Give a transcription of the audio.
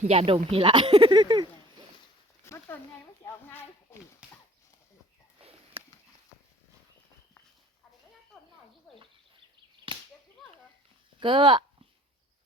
ยาดมฮีละ มันต้นใหญ่มันสิเอาง่าย อันนี้มันยังต้นหน่อยอยู่เว้ย เก็บอยู่บ่เหรอ เกอ